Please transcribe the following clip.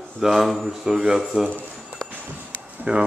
done. We still got the, you know,